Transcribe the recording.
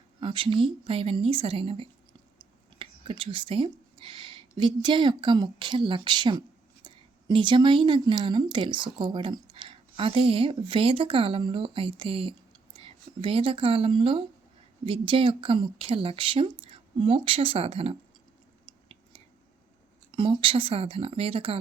Option ఈ పైవన్నీ సరైనవే. ఇక్కడ చూస్తే విద్య యొక్క ముఖ్య లక్ష్యం నిజమైన జ్ఞానం తెలుసుకోవడం. అదే వేదకాలంలో అయితే వేదకాలంలో విద్య యొక్క ముఖ్య లక్ష్యం మోక్ష సాధన. మోక్ష సాధన వేదకాలం.